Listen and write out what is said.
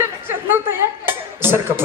लक्षात नव्हतं या. सरका.